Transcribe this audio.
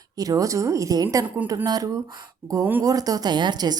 ఈరోజు ఇదేంటనుకుంటున్నారు? గోంగూరతో తయారు.